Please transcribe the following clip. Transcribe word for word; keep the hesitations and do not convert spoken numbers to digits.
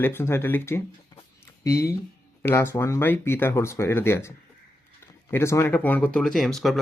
Left hand সাইডটা লিখছি P plus one by P তার হোল স্কোয়ার এটা দেওয়া আছে এটা সমান একটা প্রমাণ করতে বলেছে এম স্কোয়ার।